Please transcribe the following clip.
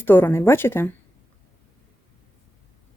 Сторони, бачите?